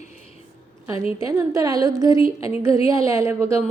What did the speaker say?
आणि त्यानंतर आलोत घरी आणि घरी आल्या आल्या बघा.